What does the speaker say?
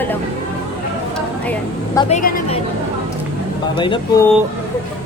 Lang. Ayan. Babay ka naman. Bye-bye na po.